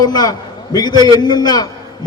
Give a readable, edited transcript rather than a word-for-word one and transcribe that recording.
ఉన్నా, మిగతా ఎన్నున్నా.